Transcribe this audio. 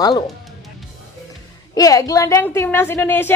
Lalu. Ya, gelandang timnas Indonesia